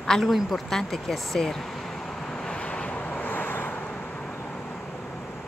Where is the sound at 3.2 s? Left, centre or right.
Left.